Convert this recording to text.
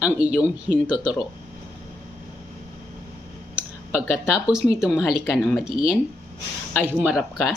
Ang iyong hintuturo. Pagkatapos mo itong mahalikan ng madiin, ay humarap ka.